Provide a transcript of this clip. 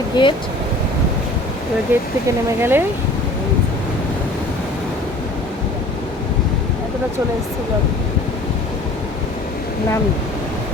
Gate, এবার gate থেকে নেমে গেলে এতটা চলে এসছে জল। নামি।